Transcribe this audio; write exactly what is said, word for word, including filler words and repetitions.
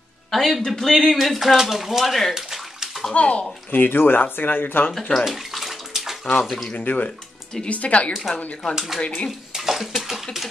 I am depleting this tub of water. Okay. Oh. Can you do it without sticking out your tongue? Try it. I don't think you can do it. Did you stick out your tongue when you're concentrating?